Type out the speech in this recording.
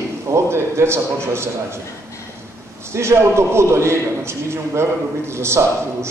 Ovde deca počela da se rađaju. Stiže autoput do Ljiga, znači mi ćemo u Beogradu biti za sat, u